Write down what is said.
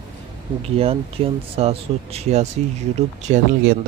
Gyanchand 786 YouTube channel के अंदर।